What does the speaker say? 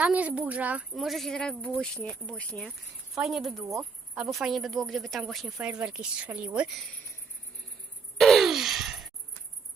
Tam jest burza i może się zaraz błyśnie. Fajnie by było. Albo fajnie by było, gdyby tam właśnie fajerwerki strzeliły.